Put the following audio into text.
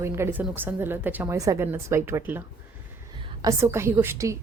नवीन गाडीचं नुकसान झालं, त्याच्यामुळे सगळ्यांनाच वाईट वाटलं. असो, काही गोष्टी.